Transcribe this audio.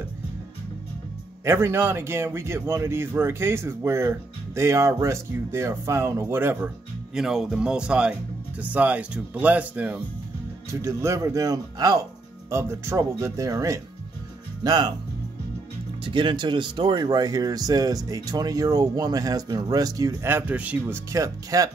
Every now and again, we get one of these rare cases where they are rescued, they are found, or whatever. You know, the Most High decides to bless them, to deliver them out of the trouble that they are in. Now, to get into the story right here, it says a 20-year-old woman has been rescued after she was kept captive.